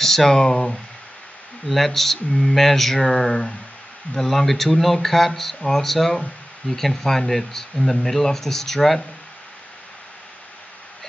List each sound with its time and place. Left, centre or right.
0.0 s speech: centre